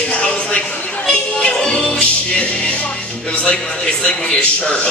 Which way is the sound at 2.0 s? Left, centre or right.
Left.